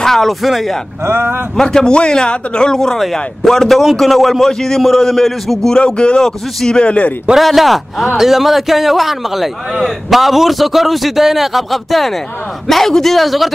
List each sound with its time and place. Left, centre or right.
0.0 s speech: centre
1.0 s speech: right
1.6 s a man's voice: centre
5.8 s speech: centre
7.3 s a man's voice: centre